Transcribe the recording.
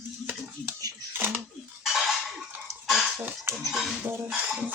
Чи що? Я це хочу зберегти.